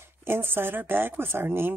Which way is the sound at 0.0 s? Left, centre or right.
Right.